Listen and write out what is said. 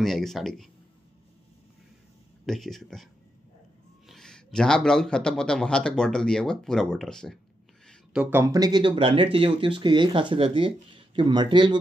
नहीं आएगी साड़ी की। देखिए इसके अंदर जहाँ ब्लाउज खत्म होता है वहाँ तक बॉर्डर दिया हुआ है, पूरा बॉर्डर से। तो कंपनी की जो ब्रांडेड चीज़ें होती है उसकी यही खासियत रहती है कि मटेरियल।